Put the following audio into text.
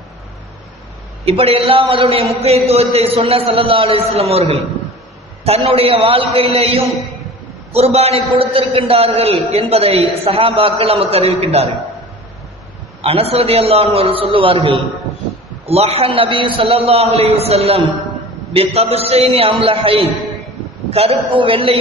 இப்படியெல்லாம் அதனுடைய முக்கியத்துவத்தை சொன்ன ஸல்லல்லாஹு அலைஹி வஸல்லம் அவர்கள் தன்னுடைய வாழ்க்கையிலேயும் குர்பானி கொடுத்திருக்கின்றார்கள் என்பதை சஹாபாக்கள் நமக்கு அறிவிக்கின்றார்கள். அனஸ் ரலியல்லாஹு அன்ஹு அவர்கள் சொல்லுவார்கள், லஹ நபி ஸல்லல்லாஹு அலைஹி வஸல்லம் பிகப்ஷைனி அம்லஹைன், கருப்பு வெள்ளை.